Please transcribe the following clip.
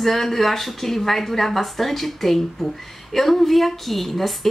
Usando, eu acho que ele vai durar bastante tempo. Eu não vi aqui,